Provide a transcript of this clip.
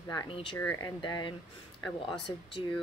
That nature. And then I will also do